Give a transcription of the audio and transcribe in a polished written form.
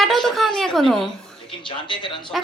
চাটাও তো খাওনি এখনো।